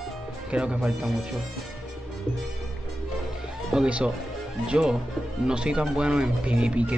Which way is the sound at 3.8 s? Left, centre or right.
Right.